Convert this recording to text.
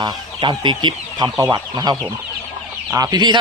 การตีกิฟทำประวัตินะครับผม พี่ๆท่าน